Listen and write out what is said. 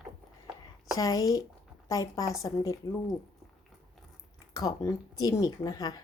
ใช้ไตปลาสำเร็จรูป ของจิมิกนะคะ